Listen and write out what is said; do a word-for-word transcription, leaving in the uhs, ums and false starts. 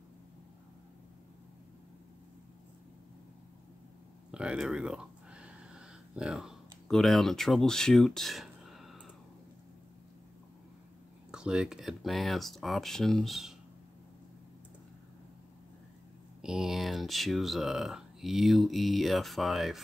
All right, there we go. Now go down to troubleshoot, click advanced options, and choose a U E F I.